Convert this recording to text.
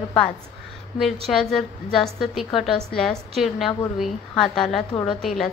5, मिरच्या जर जास्त तिखट असल्यास चिरण्यापूर्वी हाताला थोडं तेलाचं.